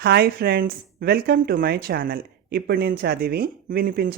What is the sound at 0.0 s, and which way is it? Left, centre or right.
Speech, right.